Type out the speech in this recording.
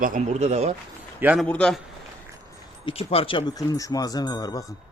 Bakın burada da var. Yani burada iki parça bükülmüş malzeme var bakın.